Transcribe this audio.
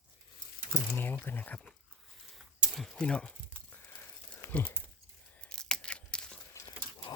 นี่แมงเพิ่นนะครับ พี่น้อง นี่